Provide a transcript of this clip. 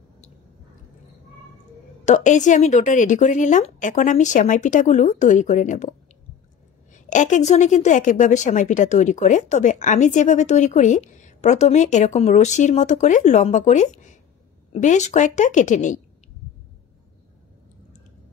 তো এই যে আমি ডোটা রেডি করে নিলাম। এখন আমি সেমাই পিঠাগুলো তৈরি করে নেব। এক একজনে কিন্তু এক একভাবে সেমাই পিঠা তৈরি করে, তবে আমি যেভাবে তৈরি করি, প্রথমে এরকম রশির মতো করে লম্বা করে বেশ কয়েকটা কেটে নেই।